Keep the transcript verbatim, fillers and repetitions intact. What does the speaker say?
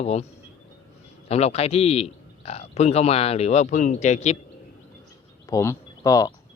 ผม สำหรับใครที่เพิ่งเข้ามาหรือว่าเพิ่งเจอคลิป ผมก็